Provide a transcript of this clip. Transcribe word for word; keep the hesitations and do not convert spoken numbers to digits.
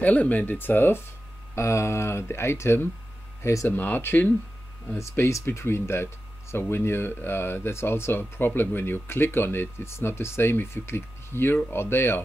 Element itself, uh, the item, has a margin, a space between that. So when you, uh, that's also a problem when you click on it. It's not the same if you click here or there.